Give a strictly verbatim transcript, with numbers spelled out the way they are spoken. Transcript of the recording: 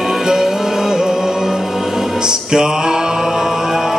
The sky.